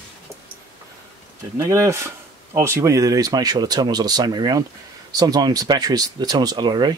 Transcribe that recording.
Do negative. Obviously when you do these, make sure the terminals are the same way around. Sometimes the batteries, the terminals are the other way.